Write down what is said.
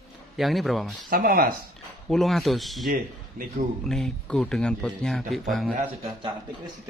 Yang ini berapa, Mas? Sama, Mas. 800. Nggih, nego. Nego dengan potnya apik banget. Sudah cantik wis.